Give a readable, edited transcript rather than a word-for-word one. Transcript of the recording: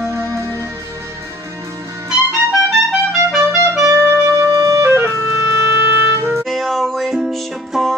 I wish upon.